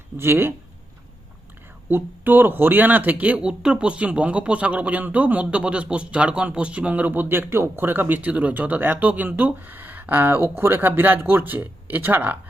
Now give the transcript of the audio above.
যে উত্তর হরিয়ানা থেকে উত্তর পশ্চিম বঙ্গোপসাগর পর্যন্ত মধ্যপ্রদেশ, ঝাড়খণ্ড, পশ্চিমবঙ্গের উপর দিয়ে একটি অক্ষরেখা বিস্তৃত রয়েছে, অর্থাৎ এত কিন্তু অক্ষরেখা বিরাজ করছে। এছাড়া